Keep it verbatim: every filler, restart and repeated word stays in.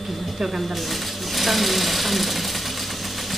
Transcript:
Tengo que andar soltando, bajando.